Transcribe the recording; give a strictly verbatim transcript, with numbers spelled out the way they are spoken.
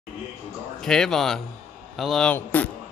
Kayvon. Hello.